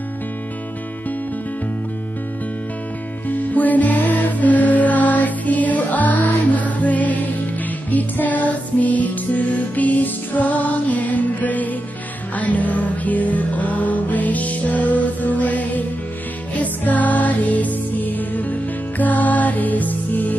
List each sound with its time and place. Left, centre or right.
3.3 s music: left